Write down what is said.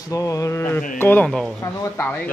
刀是高档刀。上次我打了一个。